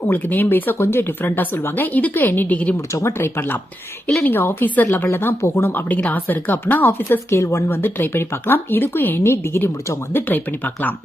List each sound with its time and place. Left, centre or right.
0.1 s speech: left
2.7 s speech: left
5.0 s speech: left
5.7 s speech: left
6.8 s speech: left